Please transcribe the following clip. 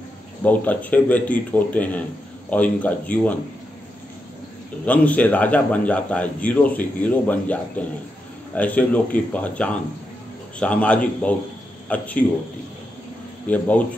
बहुत अच्छे व्यतीत होते हैं और इनका जीवन रंग से राजा बन जाता है, जीरो से हीरो बन जाते हैं। ऐसे लोग की पहचान सामाजिक बहुत अच्छी होती है। ये बहुत।